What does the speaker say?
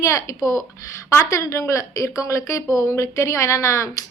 இப்போது பார்த்துட்டு இருக்கவங்களுக்கு இப்போது உங்களுக்கு தெரியும். ஏன்னா நான்